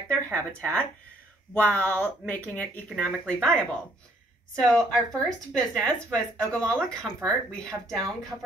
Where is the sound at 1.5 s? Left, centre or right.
Left.